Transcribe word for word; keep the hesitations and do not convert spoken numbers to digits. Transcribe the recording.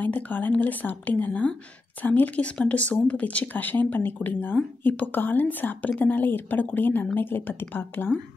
இந்த காளான்களை சாப்பிட்டீங்கன்னா சமையலுக்கு யூஸ் பண்ணுற சோம்பு வச்சு கஷாயம் பண்ணி குடிங்க. இப்போ காளான் சாப்பிட்றதுனால ஏற்படக்கூடிய நன்மைகளை பற்றி பார்க்கலாம்.